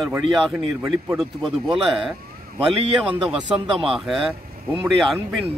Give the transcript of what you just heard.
வழியாக நீர் வெளிப்படுத்துவது போல வலிய வந்த வசந்தமாக உம்முடைய அன்பின்.